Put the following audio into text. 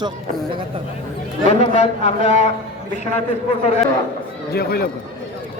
ধন্যবাদ। আমরা বিশ্বনাথ স্পোর্টস জি কইল।